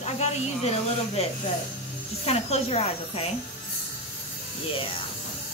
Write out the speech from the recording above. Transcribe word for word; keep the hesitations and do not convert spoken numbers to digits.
I gotta use it a little bit, but just kinda close your eyes, okay? Yeah.